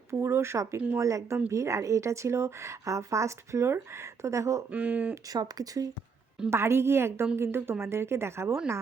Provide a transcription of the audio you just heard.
পুরো shopping mall একদম ভিড়। আর এটা ছিল ফার্স্ট ফ্লোর। তো দেখো সব কিছুই বাড়ি গিয়ে একদম কিন্তু তোমাদেরকে দেখাবো না।